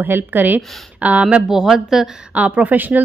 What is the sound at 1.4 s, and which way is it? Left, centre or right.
Speech, centre.